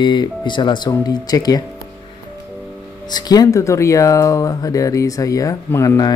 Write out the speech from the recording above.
Bisa langsung dicek ya. Sekian tutorial dari saya mengenai.